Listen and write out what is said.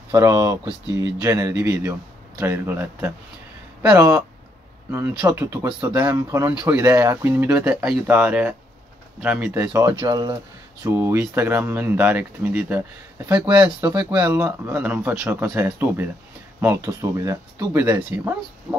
Farò questi generi di video, tra virgolette. Però non c'ho tutto questo tempo, non c'ho idea, quindi mi dovete aiutare tramite i social, su Instagram, in direct mi dite fai questo, fai quello. Ovviamente non faccio cose stupide, molto stupide. Stupide sì, ma